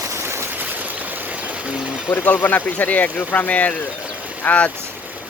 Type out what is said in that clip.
পরিকল্পনা fishery agro ফার্মের আজ।